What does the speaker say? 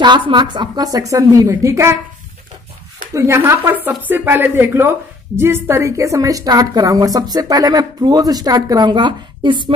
Marks आपका section B में, ठीक है। तो यहां पर सबसे पहले देख लो जिस तरीके से मैं स्टार्ट कराऊंगा, सबसे पहले मैं प्रोज स्टार्ट कराऊंगा। इसमें।